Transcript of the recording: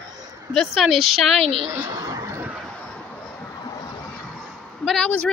The sun is shining. But I was